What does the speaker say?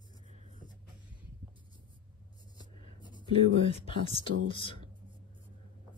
Blue Earth Pastels.